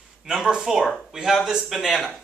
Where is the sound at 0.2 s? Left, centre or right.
Centre.